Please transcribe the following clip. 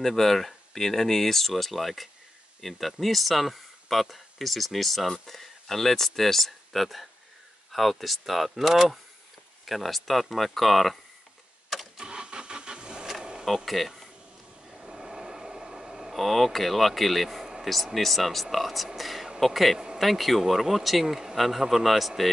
Never been any issues like in that Nissan, but this is Nissan, and let's test that how to start now. Can I start my car? Okay. Okay, luckily this Nissan starts. Okay, thank you for watching and have a nice day.